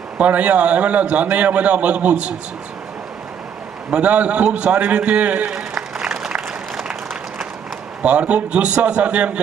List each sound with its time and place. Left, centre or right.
0.2 s a man's voice: right
3.9 s a man's voice: right
5.5 s applause: centre
8.0 s a man's voice: centre